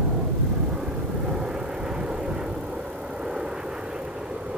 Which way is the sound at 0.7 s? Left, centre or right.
Centre.